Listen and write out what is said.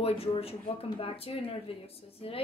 Boy George, and welcome back to another video. So today